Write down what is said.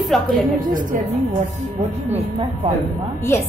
Can you just tell me what you mean by polymer? Yes.